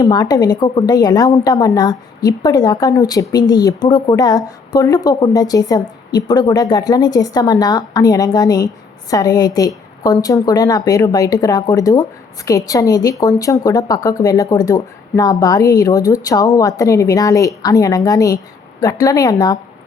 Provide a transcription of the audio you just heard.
మాట వినుకోకుండా ఎలా ఉంటామన్నా? ఇప్పటిదాకా నువ్వు చెప్పింది ఎప్పుడూ కూడా పొల్లు పోకుండా చేశాం, ఇప్పుడు కూడా గట్లనే చేస్తామన్నా అని అనగానే, సరే అయితే కొంచెం కూడా నా పేరు బయటకు రాకూడదు, స్కెచ్ అనేది కొంచెం కూడా పక్కకు వెళ్ళకూడదు, నా భార్య ఈరోజు చావు వార్త నేను వినాలే అని అనగానే, గట్లనే అన్నా.